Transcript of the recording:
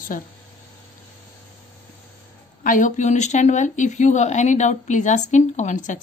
I hope you understand well. If you have any doubt, please ask in comment section.